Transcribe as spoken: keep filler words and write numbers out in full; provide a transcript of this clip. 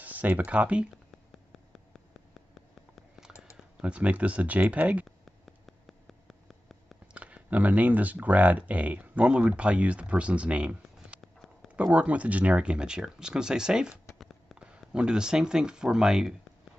Save a copy. Let's make this a JPEG. And I'm gonna name this grad A. Normally we'd probably use the person's name, but we're working with a generic image here. I'm just gonna say save. I'm gonna do the same thing for my